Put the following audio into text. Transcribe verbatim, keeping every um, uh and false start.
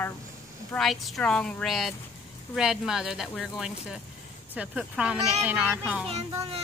Our bright, strong red, red mother that we're going to, to put prominent in our home.